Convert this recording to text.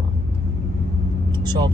Shop.